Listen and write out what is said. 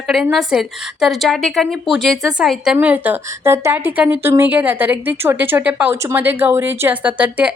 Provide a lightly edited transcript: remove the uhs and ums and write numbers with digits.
नसेल तर ज्या ठिकाणी पूजेचं साहित्य मिळतं तर त्या ठिकाणी तुम्ही गेला तर अगदी छोटे छोटे पाऊचमध्ये गौरी जी असतात तर ते.